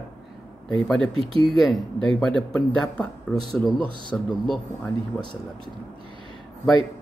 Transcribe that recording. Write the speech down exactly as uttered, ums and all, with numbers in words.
Daripada fikiran, daripada pendapat Rasulullah sallallahu alaihi wasallam sendiri. Baik.